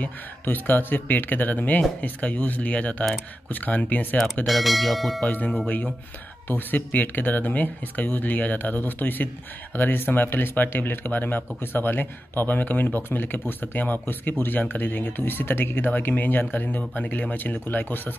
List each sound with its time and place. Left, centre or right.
0.0 s speech: left
4.5 s speech: centre
5.3 s speech: left